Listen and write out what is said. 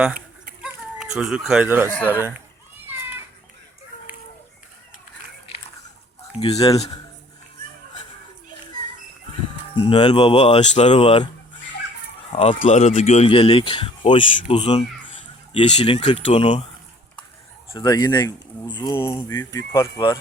Çocuk kaydıraçları. Güzel Noel Baba ağaçları var. Altları da gölgelik. Hoş uzun yeşilin 40 tonu. Şurada yine uzun büyük bir park var.